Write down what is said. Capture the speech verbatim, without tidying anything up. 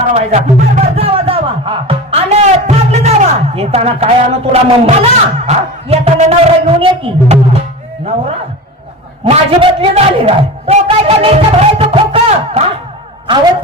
मारवायचा. बरोबर, जावा जावा. हा. आणि चांगलं जावा. येताना काय आणू तुला मुंबई? मला हा? येताना नवरा घेऊन ये की. नवरा? माझी बदली झाली काय? तो काय का मिरच्या भरायचं खोक? का? अहो.